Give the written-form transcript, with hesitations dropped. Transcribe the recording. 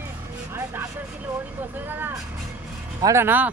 ఆడనా?